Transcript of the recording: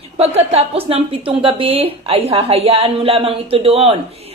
Pagkatapos ng 7 gabi ay hahayaan mo lamang ito doon.